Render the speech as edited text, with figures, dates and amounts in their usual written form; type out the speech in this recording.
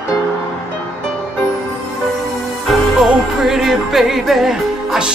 Oh, pretty baby, I